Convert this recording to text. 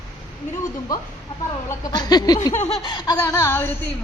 ഇങ്ങനെ ഊതുമ്പോ ആ പറവകളൊക്കെ പറന്നു പോകും. അതാണ് ആ ഒരു തീം.